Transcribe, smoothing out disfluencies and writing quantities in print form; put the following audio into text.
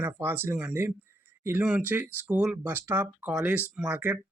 Fall ceiling అండి. ఇల్లు నుంచి school, bus stop, college, market.